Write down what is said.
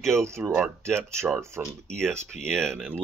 Go through our depth chart from ESPN and